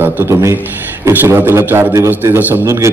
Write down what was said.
तर तुम्ही एक सुरुवातीला 4 दिवस ते जर समजून घेतलं.